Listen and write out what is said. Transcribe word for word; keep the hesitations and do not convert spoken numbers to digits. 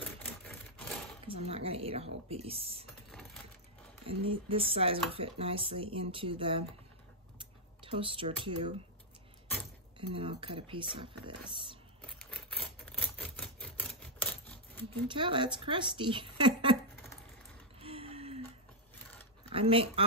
because I'm not gonna eat a whole piece. And the, this size will fit nicely into the toaster too. And then I'll cut a piece off of this. You can tell that's crusty. I may.